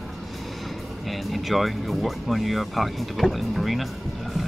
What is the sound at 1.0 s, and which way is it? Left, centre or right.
Speech, centre.